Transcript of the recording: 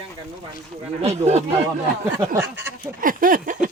อยู่ในโดมนะว่าแม่